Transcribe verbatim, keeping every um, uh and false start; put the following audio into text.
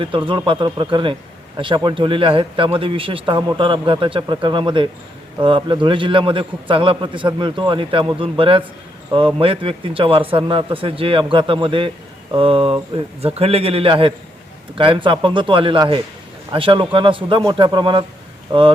तडजोड पात्र प्रकरणे अशा आपण ठेवलेल्या आहेत. त्यामध्ये विशेषतः मोटार अपघाताच्या प्रकरणामध्ये अ, आपल्या धुळे जिल्ह्यामध्ये खूप चांगला प्रतिसाद मिळतो आणि त्यामधून बऱ्याच अ, मयत व्यक्तींच्या वारसांना तसेच जे अपघातामध्ये अ, जखडले गेलेले आहेत, कायमचं अपंगत्व आलेलं आहे, अशा लोकांनासुद्धा मोठ्या प्रमाणात अ,